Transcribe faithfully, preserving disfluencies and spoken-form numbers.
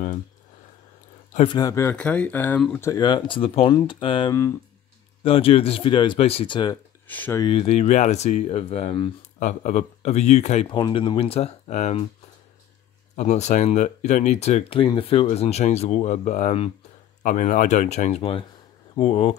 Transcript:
Um, hopefully that'll be okay. Um, we'll take you out to the pond. Um, the idea of this video is basically to show you the reality of, um, of, of, a, of a U K pond in the winter. Um, I'm not saying that you don't need to clean the filters and change the water, but um, I mean, I don't change my water or